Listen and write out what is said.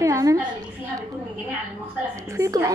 يعمل اللي فيها بيكون من جميع المختلف. فيكم.